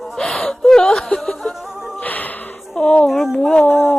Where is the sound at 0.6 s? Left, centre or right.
Centre.